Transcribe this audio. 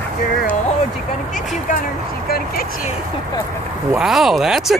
Girl. Oh, she's gonna get you, Gunner. She's gonna get you. Wow, that's a